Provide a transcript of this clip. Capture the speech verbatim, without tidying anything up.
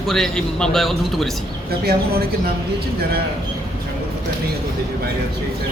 করে এই মামলায় অন্তর্ভুক্ত করেছি। আপনি এমন অনেকের নাম দিয়েছেন যারা সাগরকথা নেই অথবা দেশের বাইরে আছে, এটা।